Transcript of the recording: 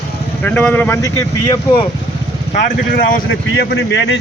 200 మందికి పిఎఫ్ కార్మికులకు రావాల్సిన పిఎఫ్ని మేనేజ్.